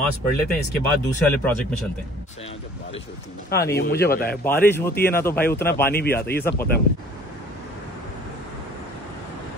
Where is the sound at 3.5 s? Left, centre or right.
Left.